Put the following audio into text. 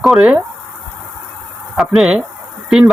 করে আপনি তিন।